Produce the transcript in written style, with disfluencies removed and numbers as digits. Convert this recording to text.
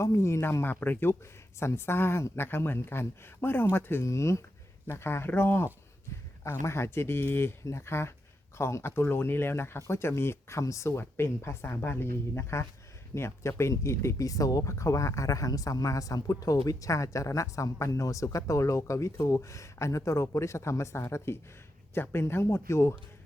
ก็มีนำมาประยุกต์สรรสร้างนะคะเหมือนกัน เมื่อเรามาถึงนะคะรอบ มหาเจดีย์นะคะของอตุโลนี้แล้วนะคะ ก็จะมีคำสวดเป็นภาษาบาลีนะคะเนี่ยจะเป็นอิติปิโสภควาอรหังสัมมาสัมพุทโธวิชชาจารณะสัมปันโนสุคโตโลกวิทูอนุตตโรปุริสธรรมสารถิ จะเป็นทั้งหมดอยู่